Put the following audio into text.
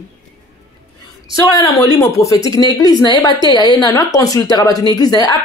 Soki aza na molimo prophétique, na église na ye bateya ye nano, aconsultaka bato na église na ye.